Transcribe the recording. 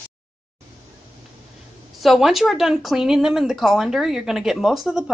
So once you are done cleaning them in the colander, you're going to get most of the